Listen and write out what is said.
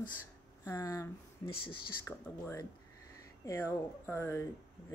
This has just got the word LOVE.